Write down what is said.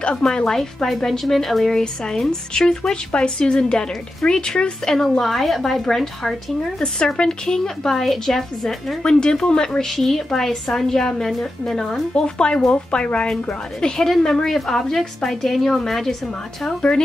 Of My Life by Benjamin Alire Sáenz, Truth Witch by Susan Dennard, Three Truths and a Lie by Brent Hartinger, The Serpent King by Jeff Zentner, When Dimple Met Rishi by Sandhya Menon, Wolf by Wolf by Ryan Graudin, The Hidden Memory of Objects by Daniel Magis Amato, Burning